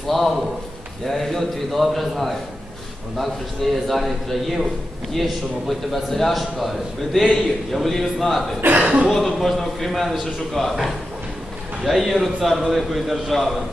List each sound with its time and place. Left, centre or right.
0.1 s a man's voice: centre
8.7 s speech: right
9.0 s a man's voice: centre